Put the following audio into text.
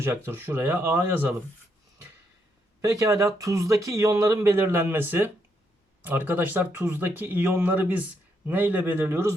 Olacaktır. Şuraya A yazalım. Pekala, tuzdaki iyonların belirlenmesi. Arkadaşlar, tuzdaki iyonları biz ne ile belirliyoruz?